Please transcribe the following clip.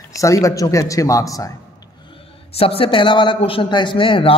सभी बच्चों के अच्छे मार्क्स आए। सबसे पहला वाला क्वेश्चन था इसमें।